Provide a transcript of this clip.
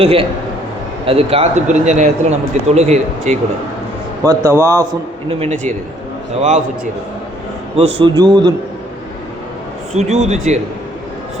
தொழுகை அது காற்று பிரிஞ்ச நேரத்தில் நமக்கு தொழுகை செய்யக்கூடாது. இப்போ தவாஃபுன், இன்னும் என்ன செய்யறது? தவாஃபு செய்கிறது. இப்போ சுஜூதுன், சுஜூது செய்கிறது.